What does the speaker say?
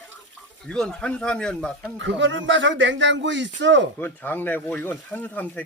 이건 산삼이야, 인마 산삼. 그거는 마저 냉장고에 있어. 그건 장내고 이건 산삼.